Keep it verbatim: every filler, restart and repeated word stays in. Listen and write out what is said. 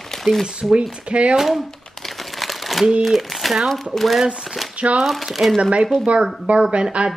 The sweet kale, the Southwest chopped, and the maple bur- bourbon. I